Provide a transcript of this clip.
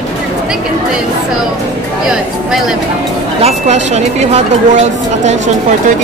Through thick and thin. So, yun, my lemon. Last question, if you had the world's attention for 30